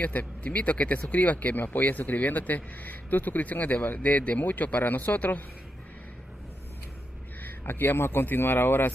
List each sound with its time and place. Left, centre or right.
0.0 s speech: left
7.4 s speech: left